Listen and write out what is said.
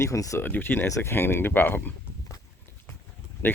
นี่คอนเสิร์ตอยู่ที่ไหนสักแห่งหนึ่งหรือเปล่าครับ ใน